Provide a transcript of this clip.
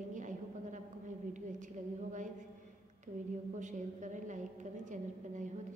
I hope अगर आपको हमारी वीडियो अच्छी लगी हो गाइस तो वीडियो को शेयर करें, लाइक करें, चैनल पर नए हो तो।